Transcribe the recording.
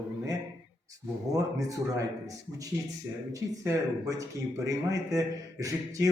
Головне, свого не цурайтесь, учіться, учіться у батьків, переймайте життєвий.